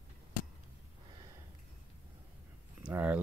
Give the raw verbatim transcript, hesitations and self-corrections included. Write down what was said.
All right.